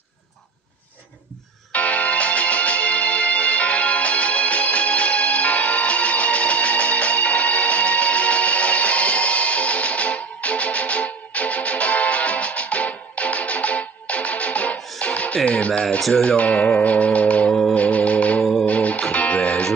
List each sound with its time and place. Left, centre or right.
1.7 s music: left
17.5 s music: centre
17.7 s music: left
18.4 s music: centre
18.7 s music: left